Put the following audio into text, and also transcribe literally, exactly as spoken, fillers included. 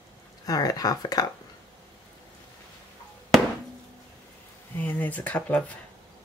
are at half a cup. And there's a couple of